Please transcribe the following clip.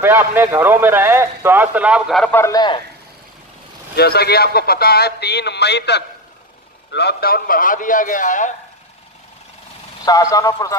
कृपया अपने घरों में रहें, स्वास्थ्य लाभ घर पर लें। जैसा कि आपको पता है 3 मई तक लॉकडाउन बढ़ा दिया गया है। शासन और प्रशासन।